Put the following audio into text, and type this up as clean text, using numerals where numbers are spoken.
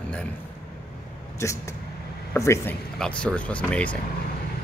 And then just everything about the service was amazing.